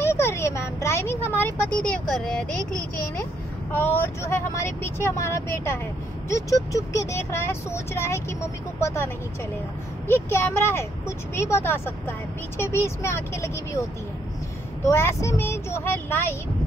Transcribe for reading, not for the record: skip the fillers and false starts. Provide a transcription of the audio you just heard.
नहीं कर रही है मैम, ड्राइविंग हमारे पति देव कर रहे हैं, देख लीजिए इन्हें। और जो है हमारे पीछे हमारा बेटा है जो चुप चुप के देख रहा है, सोच रहा है कि मम्मी को पता नहीं चलेगा। ये कैमरा है, कुछ भी बता सकता है, पीछे भी इसमें आंखें लगी हुई होती हैं। तो ऐसे में जो है लाइव।